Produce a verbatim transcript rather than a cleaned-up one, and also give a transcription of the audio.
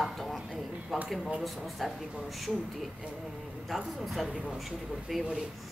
In qualche modo sono stati riconosciuti, eh, intanto sono stati riconosciuti colpevoli.